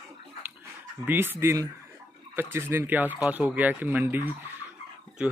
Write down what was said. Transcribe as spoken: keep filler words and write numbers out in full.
बीस दिन पच्चीस दिन के आसपास हो गया कि मंडी जो।